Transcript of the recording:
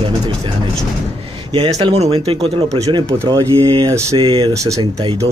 Realmente que ustedes han hecho. Y allá está el monumento en contra de la opresión, empotrado allí hace 62.